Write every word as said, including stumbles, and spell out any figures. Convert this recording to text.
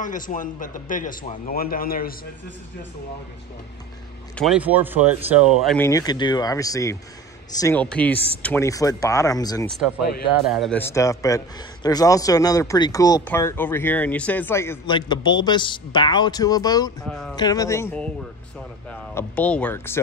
Longest one, but the biggest one. The one down there is This is just the longest one. twenty-four foot. So, I mean, you could do obviously single piece twenty foot bottoms and stuff like Oh, yeah. that out of this yeah. stuff. But there's also another pretty cool part over here. And you say it's like, like the bulbous bow to a boat uh, kind of a thing? A bulwarks on a bow. A bulwark. So.